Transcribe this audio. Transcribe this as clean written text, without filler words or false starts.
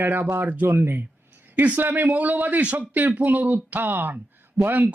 এড়াবার জন্যে। ইসলামী মৌলবাদী শক্তির পুনরুত্থান ভয়ঙ্কর।